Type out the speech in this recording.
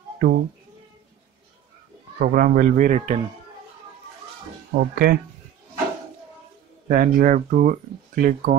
2 program will be written. Okay, then you have to click on.